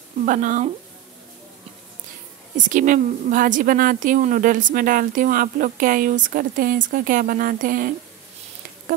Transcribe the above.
बनाऊं। इसकी मैं भाजी बनाती हूँ, नूडल्स में डालती हूँ। आप लोग क्या यूज़ करते हैं इसका, क्या बनाते हैं?